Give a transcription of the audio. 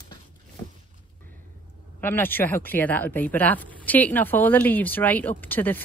Well, I'm not sure how clear that'll be, but I've taken off all the leaves right up to the